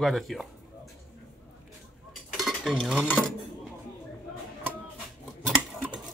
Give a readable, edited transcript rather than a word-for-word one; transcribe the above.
Aqui, ó. Tem inhame.